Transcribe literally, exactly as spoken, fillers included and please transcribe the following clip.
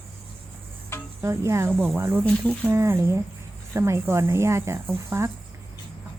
ก็ย่าก็บอกว่ารถบรรทุกมาอะไรเงี้ย สมัยก่อนนะย่าจะเอาฟัก